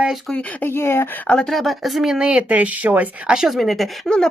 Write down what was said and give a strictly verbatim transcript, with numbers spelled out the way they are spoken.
Є, але треба змінити щось. А що змінити? Ну,